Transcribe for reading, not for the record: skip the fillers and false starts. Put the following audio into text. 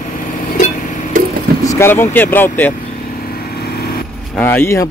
Os caras vão quebrar o teto. Aí, rapaz.